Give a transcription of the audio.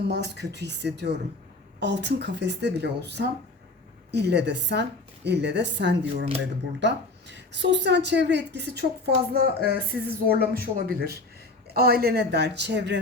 İnanılmaz kötü hissediyorum. Altın kafeste bile olsam ille de sen, ille de sen diyorum dedi burada. Sosyal çevre etkisi çok fazla sizi zorlamış olabilir. Aile ne der, çevre